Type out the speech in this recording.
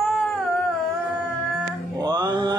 Wahai.